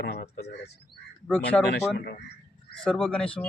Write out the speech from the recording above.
करणार आहात का झाडाचं? वृक्षारोपण सर्व गणेश.